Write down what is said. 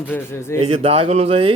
এই যে দাগ অনুযায়ী।